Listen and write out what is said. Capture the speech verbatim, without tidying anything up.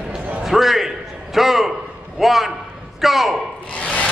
Three, two, one, go!